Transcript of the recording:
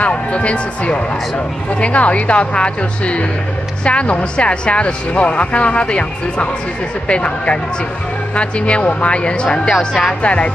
那我们昨天其实有来了，昨天刚好遇到他就是虾农下虾的时候，然后看到他的养殖场其实是非常干净。那今天我妈也很喜欢钓虾，再来。